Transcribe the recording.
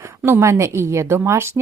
Ну, в мене і є домашнє.